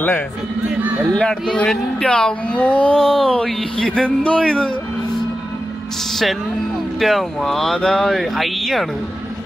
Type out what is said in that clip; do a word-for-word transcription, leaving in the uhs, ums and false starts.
അല്ലേ എല്ലായിടത്തും. എന്റെ അമ്മോ, ഇതെന്തോ ഇത്, എന്റെ മാതാവ്, അയ്യാണ്.